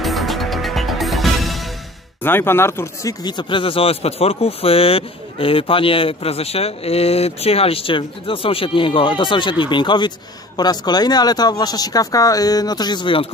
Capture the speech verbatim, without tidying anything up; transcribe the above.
Z nami pan Artur Cwik, wiceprezes O S P Tworków. Panie prezesie, przyjechaliście do sąsiedniego, do sąsiednich Bieńkowic po raz kolejny, ale ta wasza sikawka no, też jest wyjątkowa.